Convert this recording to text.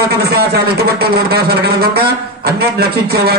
పిశాచాలు ఎటువంటి దోషాలు కలగకుండా అన్నింటిని రక్షించేవాడు.